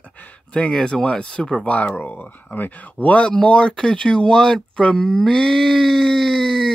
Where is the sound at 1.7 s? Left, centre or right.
Left.